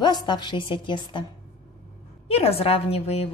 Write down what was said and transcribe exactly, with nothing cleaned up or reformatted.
Оставшееся тесто и разравниваю его.